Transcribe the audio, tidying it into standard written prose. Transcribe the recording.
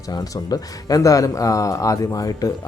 Chance ഉണ്ട്. എന്തായാലും ആദ്യമായിട്ട്